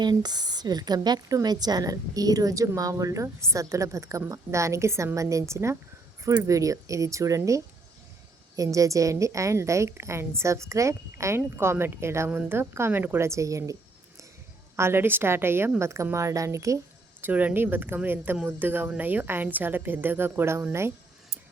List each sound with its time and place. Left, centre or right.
0.0 s a woman's voice: right
11.3 s a woman's voice: right
14.8 s a woman's voice: right
17.2 s a woman's voice: right